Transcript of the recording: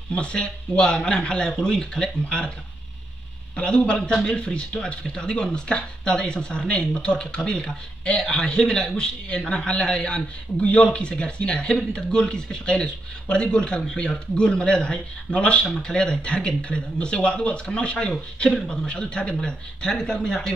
Mase waa macnaha maxaa lahay qolooyinka kale mucaaradka? Bal adigu bal intaad meel fariisato aad fikirto, adigoon maskaxdaada aysan saarnayn matoorka qabiilka ee ahaa hebela igu macnaha maxaa lahay aan yoolkiisa gaarsiinaya hebel, intaad goolkiisa ka shaqaynayso, war adiga goolkaaga muxuu yahay? Gool ma leedahay? Nolosha ma ka leedahay? Target ma ka leedahay? Mase waa adigu waad iska nooshahayo hebel unbaad nooshahay? Adigu target ma leedahay? Targetkaaga ma yahay?